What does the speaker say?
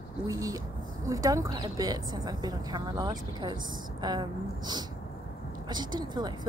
We've done quite a bit since I've been on camera last because I just didn't feel like